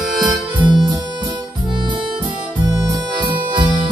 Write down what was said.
(no speech)